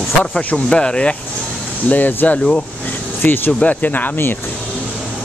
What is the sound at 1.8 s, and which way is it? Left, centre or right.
Speech, left.